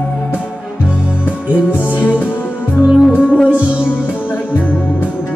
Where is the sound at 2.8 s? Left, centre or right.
Centre.